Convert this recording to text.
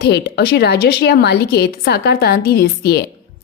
थेट अशी राजश्री या मालिकेत साकारताना ती दिसतीये.